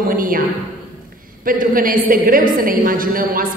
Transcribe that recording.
România. Pentru că ne este greu să ne imaginăm o astfel